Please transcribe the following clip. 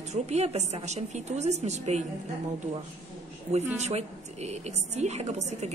Tropia، بس عشان في ptosis مش باين الموضوع، وفي شوية XT حاجة بسيطة.